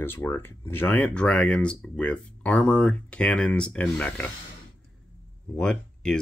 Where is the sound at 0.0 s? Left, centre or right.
Centre.